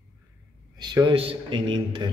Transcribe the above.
Això és en.